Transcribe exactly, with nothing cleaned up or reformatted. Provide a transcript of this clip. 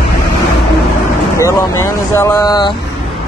Pelo menos ela.